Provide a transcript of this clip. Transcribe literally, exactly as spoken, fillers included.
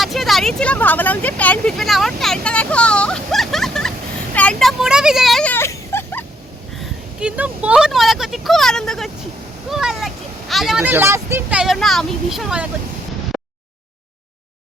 কাছে দাঁড়িয়েছিলাম, ভাবলাম যে প্যান্ট ভিজবে না, আমার প্যান্টটা দেখো, প্যান্টটা পুরো ভিজে গেছে। কিন্তু বহুত মজা করছি, খুব আনন্দ করছি, খুব ভালো লাগছে। আজ আমাদের লাস্ট দিন, তাই জন্য আমি ভীষণ মজা করছি।